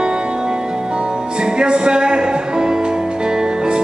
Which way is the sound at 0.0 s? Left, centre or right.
Right.